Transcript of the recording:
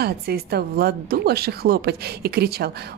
И стал в ладоши хлопать и кричал: